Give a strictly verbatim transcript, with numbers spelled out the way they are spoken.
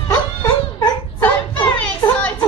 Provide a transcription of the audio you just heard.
So very excited.